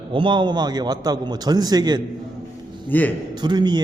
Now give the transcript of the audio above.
어마어마하게 왔다고 뭐 전 세계 예. 두루미.